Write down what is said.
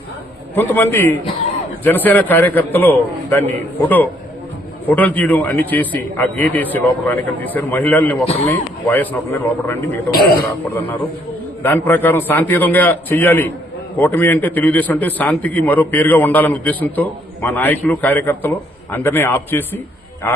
కొంతమంది జనసేన కార్యకర్తలు దాన్ని ఫోటోలు తీయడం అన్ని చేసి ఆ గేట్ వేసి లోపల రానికని తీశారు. మహిళల్ని ఒకరిని, వాయస్ని ఒకరిని లోపల రండి, మిగతా వాళ్ళని రాకూడదన్నారు. దాని ప్రకారం శాంతియుతంగా చెయ్యాలి, కూటమి అంటే తెలుగుదేశం అంటే శాంతికి మరో పేరుగా ఉండాలనే ఉద్దేశంతో మా నాయకులు కార్యకర్తలు అందరినీ ఆఫ్ చేసి.